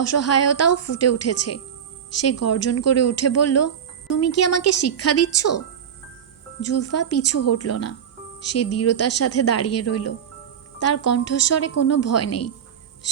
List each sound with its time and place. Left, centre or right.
0.0 s a woman's voice: left